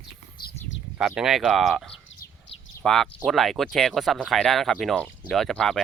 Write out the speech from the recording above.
ครับยังไงก็ ฝากกดไลค์กดแชร์กด subscribe ได้นะครับพี่น้องเดี๋ยวจะพาไป